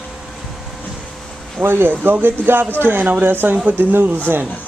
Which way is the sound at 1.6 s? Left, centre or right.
Right.